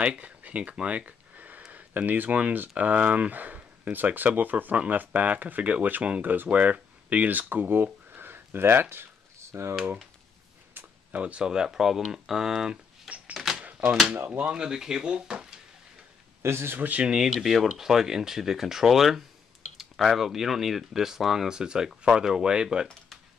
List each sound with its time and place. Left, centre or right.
0.0 s a sound: right
1.7 s speech: right
9.5 s speech: right
11.1 s speech: right
11.4 s speech: centre
13.6 s typewriter: right
14.1 s speech: right
14.5 s speech: centre
16.4 s speech: right
17.3 s speech: centre